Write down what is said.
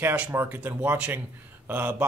Cash market than watching Bob.